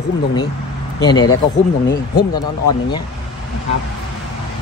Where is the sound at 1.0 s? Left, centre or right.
Centre.